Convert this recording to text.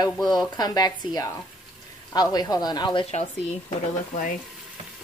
I will come back to y'all. Oh, wait, hold on. I'll let y'all see what it looked like.